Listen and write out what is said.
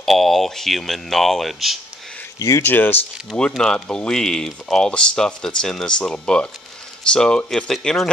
All human knowledge. You just would not believe all the stuff that's in this little book. So if the internet